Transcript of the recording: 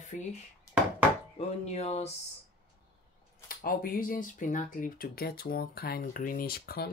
Fish, onions. I'll be using spinach leaf to get one kind greenish color.